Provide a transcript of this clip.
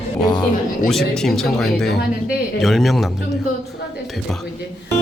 와, 50팀 참가인데 10명 남는데요. 대박.